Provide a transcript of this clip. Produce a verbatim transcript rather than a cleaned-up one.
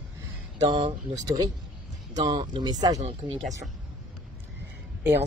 dans nos stories, dans nos messages, dans notre communication. Et